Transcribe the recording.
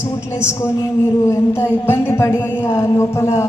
సూట్లు వేసుకొని మీరు ఎంత ఇబ్బంది పడి ఆ లోపల.